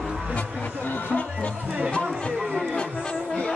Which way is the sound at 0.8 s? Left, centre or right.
Left.